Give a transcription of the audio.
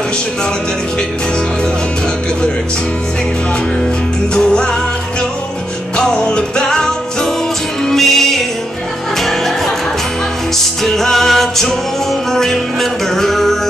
We should not have dedicated this song. Not good lyrics. Sing it, Rocker. And though I know all about those men, still I don't remember.